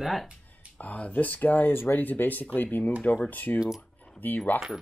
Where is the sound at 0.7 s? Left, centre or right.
Left.